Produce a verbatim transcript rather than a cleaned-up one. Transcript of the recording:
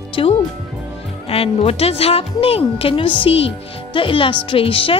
Two. And what is happening? Can you see the illustration?